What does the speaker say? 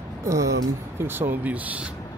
I think some of these